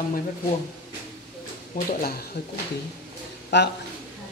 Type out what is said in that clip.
50 mét vuông. Mỗi tội là hơi cũ tí. Bác.